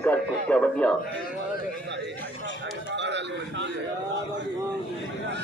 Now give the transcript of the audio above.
کشتیاں ودھیاں۔